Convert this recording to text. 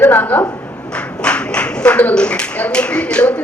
நாங்கள் கொண்டு வந்திருக்கோம். 270.